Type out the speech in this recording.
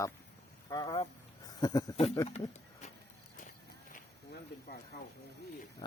ครับ ตรงนั้นเป็นป่าเข้าของพี่